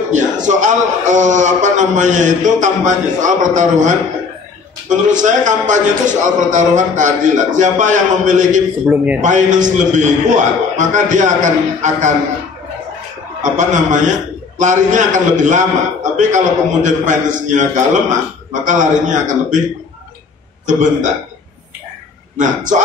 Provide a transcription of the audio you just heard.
Soal apa namanya itu kampanye, soal pertaruhan. Menurut saya kampanye itu soal pertaruhan keadilan. Siapa yang memiliki sebelumnya finance lebih kuat, maka dia akan apa namanya, larinya akan lebih lama. Tapi kalau kemudian finance-nya agak lemah, maka larinya akan lebih sebentar. Nah, soal